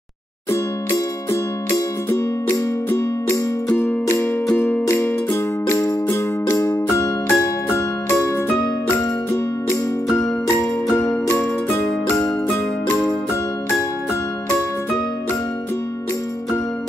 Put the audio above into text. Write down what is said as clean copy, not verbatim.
(no speech)